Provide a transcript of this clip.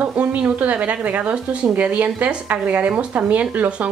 Un minuto de haber agregado estos ingredientes, agregaremos también los hongos.